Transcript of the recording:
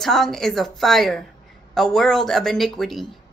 Tongue is a fire, a world of iniquity.